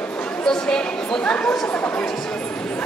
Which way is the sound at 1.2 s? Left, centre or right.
Left.